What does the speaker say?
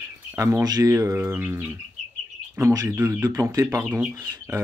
À manger, de planter, pardon.